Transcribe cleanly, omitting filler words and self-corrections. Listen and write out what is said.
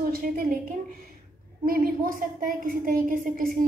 सोच रहे थे, लेकिन मे भी हो सकता है किसी तरीके से किसी।